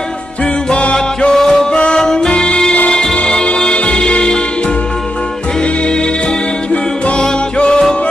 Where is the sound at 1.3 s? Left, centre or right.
Centre.